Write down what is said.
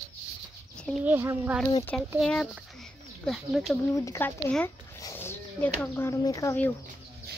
चलिए हम घर में चलते हैं, अब घर में का व्यू दिखाते हैं। देखो घर में का व्यू।